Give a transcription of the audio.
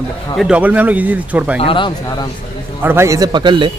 ये डबल में हम लोग इजीली छोड़ पाएंगे आराम से, आराम से। और भाई ऐसे पकड़ ले।